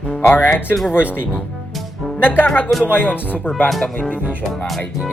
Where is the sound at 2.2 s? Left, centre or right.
Left.